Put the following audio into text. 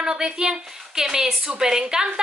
De 100 que me súper encanta.